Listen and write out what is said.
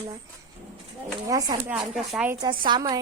ह्या सारखं आमच्या शाळेचा सामान.